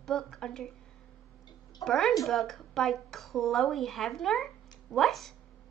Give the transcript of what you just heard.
Book under Burn Book by Chloe Heavner? What?